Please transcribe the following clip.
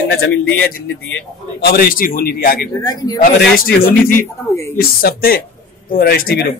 जिनने जमीन ली है, जिनने दी है, अब रजिस्ट्री होनी थी आगे को, अब रजिस्ट्री होनी थी इस हफ्ते, तो रजिस्ट्री भी रुक।